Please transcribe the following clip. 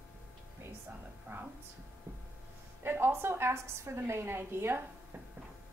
Based on the prompt. It also asks for the main idea.